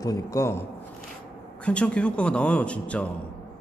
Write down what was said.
그러니까 괜찮게 효과가 나와요, 진짜.